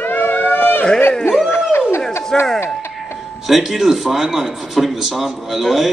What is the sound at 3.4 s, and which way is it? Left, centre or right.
A man's voice, centre.